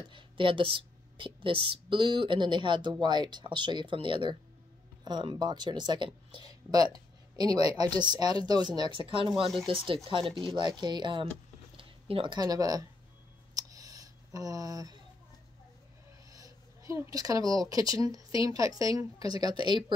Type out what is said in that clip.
They had this blue, and then they had the white. I'll show you from the other box here in a second. But anyway, I just added those in there because I kind of wanted this to kind of be like a, you know, kind of a, you know, just kind of a little kitchen theme type thing, because I got the apron.